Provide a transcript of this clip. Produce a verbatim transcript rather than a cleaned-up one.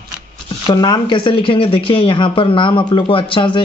तो नाम कैसे लिखेंगे, देखिए यहाँ पर नाम आप लोग को अच्छा से।